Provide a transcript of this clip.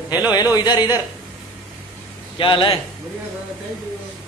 Hello hello, इधर इधर, क्या हाल है? बढ़िया sir, thank you.